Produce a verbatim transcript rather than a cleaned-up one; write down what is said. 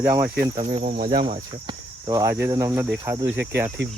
મજામાં છીએ અને તમે પણ મજામાં છો. તો આજે તો તમને દેખાતું છે ક્યાંથી.